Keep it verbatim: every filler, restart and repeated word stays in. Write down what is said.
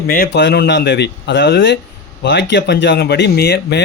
மே பதினொன்றாம் தேதி, அதாவது வாக்கிய பஞ்சாங்கப்படி மே மே.